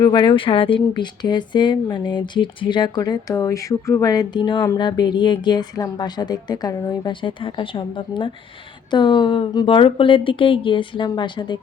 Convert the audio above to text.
শুক্রবারেও সারাদিন বৃষ্টি হয়েছে, মানে ঝিরঝিরা করে। তো ওই শুক্রবারের দিনও আমরা বেরিয়ে গিয়েছিলাম বাসা দেখতে, কারণ ওই বাসায় থাকা সম্ভব না। তো বড়পোলের দিকেই গিয়েছিলাম বাসা দেখতে।